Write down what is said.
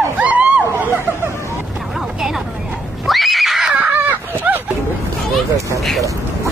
好驚啊佢個樣。